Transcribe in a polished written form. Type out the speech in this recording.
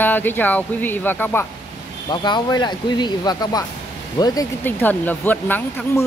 Kính chào quý vị và các bạn. Báo cáo với lại quý vị và các bạn, với cái tinh thần là vượt nắng thắng mưa.